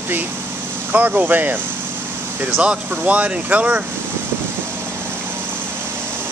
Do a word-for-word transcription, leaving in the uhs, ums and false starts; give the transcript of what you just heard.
Cargo van. It is Oxford white in color.